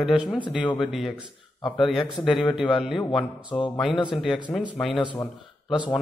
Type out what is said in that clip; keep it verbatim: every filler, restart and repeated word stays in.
Dash means dy by dx. After x derivative value one, so minus into x means minus one plus one.